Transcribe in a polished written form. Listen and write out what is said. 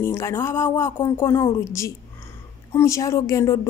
Nga newabaawo akonkona oluggi, omukyala ogenda.